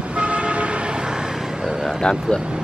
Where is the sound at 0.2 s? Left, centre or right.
Right.